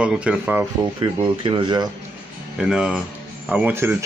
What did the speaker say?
Welcome to the 5-4 Pitbull Kennels, y'all. And I went to the